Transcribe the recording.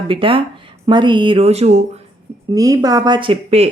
బిడ్డ, మరి ఈరోజు నీ బాబా చెప్పే.